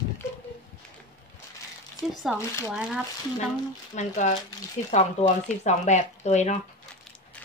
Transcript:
12 ตั๋วนะครับ มันก็ 12 ตั๋ว 12 แบบตวยเนาะ